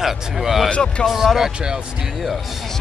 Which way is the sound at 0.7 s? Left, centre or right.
Left.